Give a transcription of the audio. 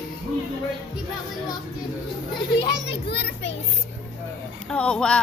He probably walked in. He has a glitter face. Oh, wow.